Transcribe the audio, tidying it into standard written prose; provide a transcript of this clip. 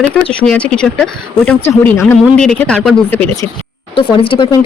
দেখতে পাচ্ছ শুয়ে আছে কিছু একটা, ওইটা হচ্ছে হরিণ। আমরা মন দিয়ে দেখে তারপর বুঝতে পেরেছি। তো ফরেস্ট ডিপার্টমেন্ট।